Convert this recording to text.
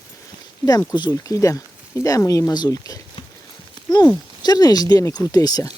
Йдем, козульки, йдем. Йдем, мої мазульки. Ну, черниш, йди, не крутися.